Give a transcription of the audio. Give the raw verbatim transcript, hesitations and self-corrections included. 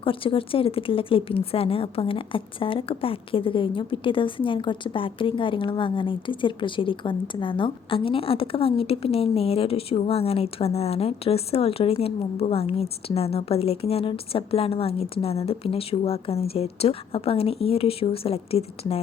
കുറച്ച് കുറച്ച് എടുത്തിട്ടുള്ള ക്ലിപ്പിങ്സാണ്. അപ്പോൾ അങ്ങനെ അച്ചാറൊക്കെ പാക്ക് ചെയ്ത് കഴിഞ്ഞു. പിറ്റേ ദിവസം ഞാൻ കുറച്ച് ബേക്കറിയും കാര്യങ്ങളും വാങ്ങാനായിട്ട് ചെർപ്പുളശ്ശേരിക്ക് വന്നിട്ടുണ്ടായിരുന്നു. അങ്ങനെ അതൊക്കെ വാങ്ങിയിട്ട് പിന്നെ നേരെ ഒരു ഷൂ വാങ്ങാനായിട്ട് വന്നതാണ്. ഡ്രസ്സ് ഓൾറെഡി ഞാൻ മുമ്പ് വാങ്ങി വെച്ചിട്ടുണ്ടായിരുന്നു. അപ്പോൾ അതിലേക്ക് ഞാനൊരു ചപ്പലാണ് വാങ്ങിയിട്ടുണ്ടായിരുന്നത്. പിന്നെ ഷൂ ആക്കാമെന്ന് വിചാരിച്ചു. അപ്പോൾ അങ്ങനെ ഈ ഒരു ഷൂ സെലക്ട് ചെയ്തിട്ടുണ്ടായിരുന്നു.